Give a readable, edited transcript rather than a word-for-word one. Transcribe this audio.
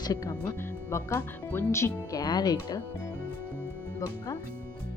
Capsicum ಬೊಕ ಒಂಜಿ carrot ಬೊಕ.